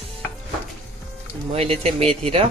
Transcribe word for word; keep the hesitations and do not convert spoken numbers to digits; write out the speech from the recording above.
मैले चाहिँ मेथी र।